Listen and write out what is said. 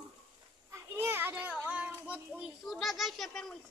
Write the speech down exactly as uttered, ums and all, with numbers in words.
Ah, ini ada orang buat wisuda guys, siapa yang wisuda?